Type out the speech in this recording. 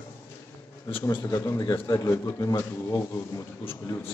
Βρίσκομαι στο 117 εκλογικό τμήμα του 8ου Δημοτικού Σχολείου της